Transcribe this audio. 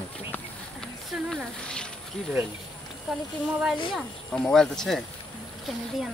सुनू ना। की भेल? कहली कि मोबाइल यऽ? हाँ, मोबाइल तऽ छै। कनि दिअ।